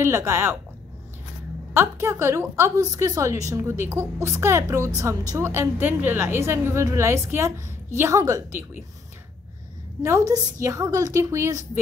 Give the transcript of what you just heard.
लगाया होगा। अब क्या करो, अब उसके सॉल्यूशन को देखो, उसका अप्रोच समझो and then realize, and you will realize कि यार यहाँ गलती हुई। Now this यहाँ गलती हुई इज.